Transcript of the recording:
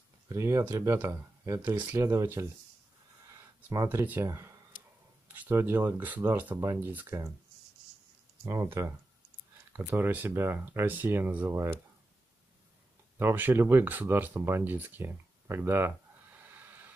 Привет, ребята, это исследователь. Смотрите, что делает государство бандитское. Вот, которое себя Россия называет. Да вообще любые государства бандитские. Когда